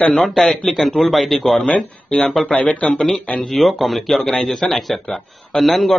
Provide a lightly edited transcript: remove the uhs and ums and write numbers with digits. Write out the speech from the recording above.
Are not directly controlled by the government, example private company, NGO, community organization etcetera. और non